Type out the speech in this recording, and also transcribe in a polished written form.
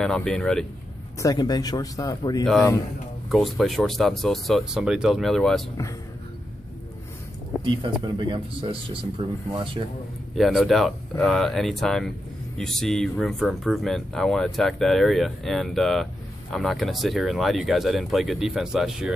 On being ready. Second base, shortstop, what do you think? Goals to play shortstop until somebody tells me otherwise. Defense been a big emphasis, just improving from last year. Yeah, no doubt. Anytime you see room for improvement, I want to attack that area. And I'm not going to sit here and lie to you guys. I didn't play good defense last year.